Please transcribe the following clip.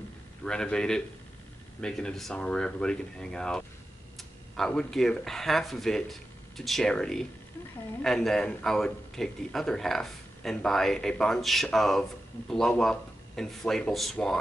Renovate it, make it into somewhere where everybody can hang out. I would give half of it to charity, Okay. and then I would take the other half and buy a bunch of blow-up inflatable swans.